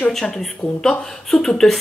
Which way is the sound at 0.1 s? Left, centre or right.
Centre.